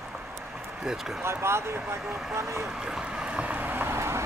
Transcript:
Yeah, it's good. Will I bother you if I go in front of you?